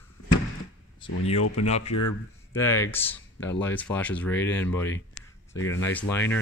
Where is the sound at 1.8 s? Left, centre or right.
Left.